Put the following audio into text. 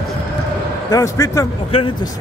Da vas pitam, okrenite se.